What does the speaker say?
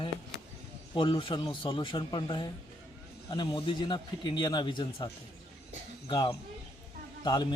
પોલ્યુશનનું solution પણ રહે અને મોદીજીના ફિટ ઇન્ડિયાના વિઝન સાથે ગામ તાલમેલ.